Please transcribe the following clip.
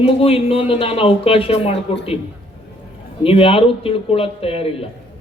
ನಿಮಗೂ ಇನ್ನೊಂದು ನಾನು ಅವಕಾಶ ಮಾಡಿಕೊಟ್ಟಿನಿ, ನೀವ್ಯಾರೂ ತಿಳ್ಕೊಳಕ್ ತಯಾರಿಲ್ಲ.